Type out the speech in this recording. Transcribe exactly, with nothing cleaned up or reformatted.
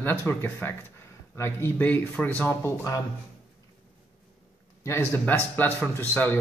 Network effect. Like eBay, for example, um, yeah, is the best platform to sell your